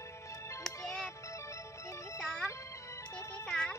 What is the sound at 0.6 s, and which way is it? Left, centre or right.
Music, centre.